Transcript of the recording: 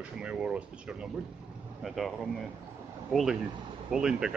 Выше моего роста Чернобыль. Это огромная полынь. Полынь такая.